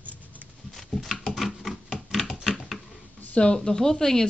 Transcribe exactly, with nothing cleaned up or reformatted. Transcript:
So the whole thing is